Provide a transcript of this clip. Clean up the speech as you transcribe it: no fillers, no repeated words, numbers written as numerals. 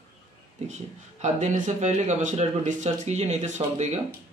देखिए, हाथ देने से पहले कैपेसिटर को डिस्चार्ज कीजिए, नहीं तो शॉक देगा।